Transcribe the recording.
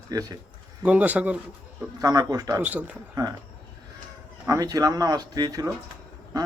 এসে। গঙ্গাসাগর থানা coastal. Coastal থানা। হ্যাঁ, আমি ছিলাম না, আমার স্ত্রী ছিল। হ্যাঁ।